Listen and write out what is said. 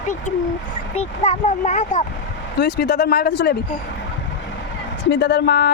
তুই স্মিত দাদার মায়ের কাছে চলে যাবি? স্মিত দাদার মা।